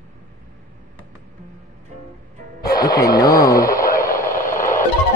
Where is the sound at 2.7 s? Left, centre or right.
Centre.